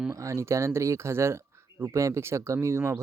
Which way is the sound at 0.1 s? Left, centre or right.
Right.